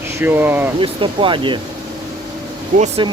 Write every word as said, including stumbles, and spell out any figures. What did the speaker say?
Що в листопаді косимо.